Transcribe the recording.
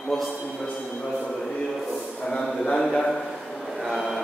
Most interesting event over here of Hanan Delanga.